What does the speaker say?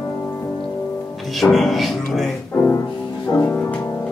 Když mě jí žluny.